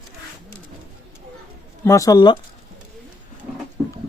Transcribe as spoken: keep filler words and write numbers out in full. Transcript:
মাশাল্লাহ।